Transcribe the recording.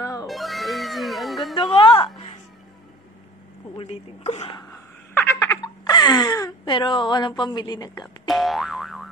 Wow, amazing. Ang ganda nga! Uulitin ko. Pero walang pambili ng kape.